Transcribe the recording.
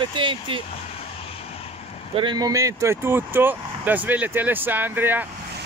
Competenti, per il momento è tutto da Svegliati Alessandria.